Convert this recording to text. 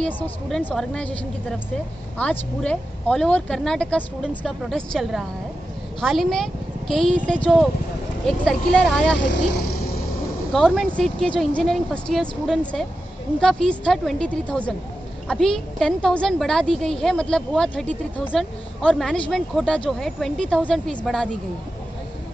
SO students organisation की तरफ से आज पूरे all over Karnataka students का प्रोटेस्ट चल रहा है। हाल ही में केई से जो एक सर्कुलर आया है कि गवर्नमेंट सीट के जो engineering first year students हैं, उनका फीस था 23,000, अभी 10,000 बढ़ा दी गई है, मतलब हुआ 33,000 और मैनेजमेंट कोटा जो है 20,000 फीस बढ़ा दी गई है।